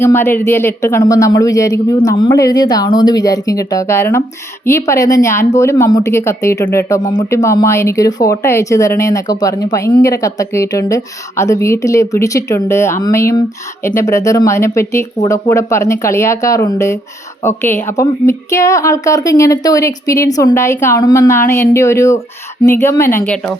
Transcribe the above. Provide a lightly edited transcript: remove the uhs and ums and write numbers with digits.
എഴുതിയ ലെറ്റർ കാണുമ്പോൾ നമ്മൾ വിചാരിക്കും, "അയ്യോ, നമ്മൾ എഴുതിയതാണോ എന്ന് വിചാരിക്കും കേട്ടോ. കാരണം ഈ പറയുന്ന ഞാൻ പോലും മമ്മൂട്ടിക്ക് കത്തെഴുതിയിട്ടുണ്ട് കേട്ടോ. മമ്മൂട്ടി മാമ എനിക്കൊരു ഫോട്ടോ അയച്ചു തരണേ എന്നൊക്കെ പറഞ്ഞ് ഭയങ്കര കത്തൊക്കെ ഇട്ടുണ്ട്. അത് വീട്ടിൽ പിടിച്ചിട്ടുണ്ട്. അമ്മയും എന്റെ ബ്രദറും അതിനെപ്പറ്റി കൂടെ കൂടെ പറഞ്ഞ് കളിയാക്കാറുണ്ട്. ഓക്കെ, അപ്പം മിക്ക ആൾക്കാർക്കും ഇങ്ങനത്തെ ഒരു എക്സ്പീരിയൻസ് ഉണ്ടായി കാണുമെന്നാണ് എന്റെ ഒരു നിഗമനം കേട്ടോ.